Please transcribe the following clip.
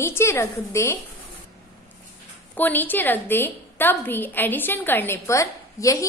नीचे रख दें, तब भी एडिशन करने पर यही।